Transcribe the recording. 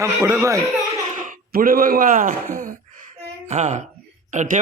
पुढे बघ, पुढे बघ बाळा. हां, ठेव.